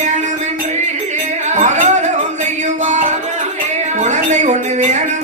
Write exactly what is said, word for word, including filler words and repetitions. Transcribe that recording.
வேணும் என்று மகாதவம் செய்யுவார். குழந்தை ஒண்ணு வேணும்.